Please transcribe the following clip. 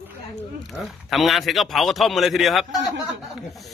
ทำงานเสร็จก็เผากระท่อมมาเลยทีเดียวครับ